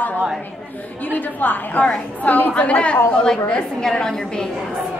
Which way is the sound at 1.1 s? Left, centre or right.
Left.